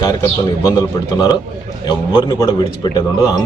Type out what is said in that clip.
కార్యకర్తలను ఇబ్బందులు పెడుతున్నారో ఎవరిని కూడా విడిచిపెట్టేది ఉండదు.